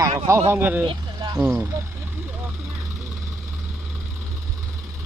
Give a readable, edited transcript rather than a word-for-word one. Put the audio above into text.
กับเสา 2 เมตรเลย